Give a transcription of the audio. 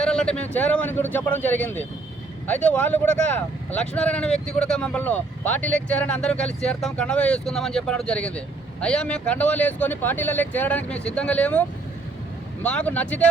చేరాలంటే మేము చేరమని కూడా చెప్పడం జరిగింది. అయితే వాళ్ళు కూడా లక్ష్మీనారాయణ అనే వ్యక్తి కూడా మమ్మల్ని పార్టీలోకి చేరని అందరూ కలిసి చేరుతాం, కండవా వేసుకుందామని చెప్పడం జరిగింది. అయ్యా, మేము కండవాలు వేసుకొని పార్టీలలోకి చేరడానికి మేము సిద్ధంగా లేము. మాకు నచ్చితే.